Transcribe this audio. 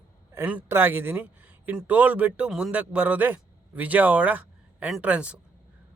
ಎಂಟ್ರಾಗಿದ್ದೀನಿ. ಇನ್ನು ಟೋಲ್ ಬಿಟ್ಟು ಮುಂದಕ್ಕೆ ಬರೋದೇ ವಿಜಯವಾಡ ಎಂಟ್ರೆನ್ಸು.